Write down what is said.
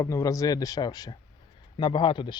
В рази дешевше. Набагато дешевше.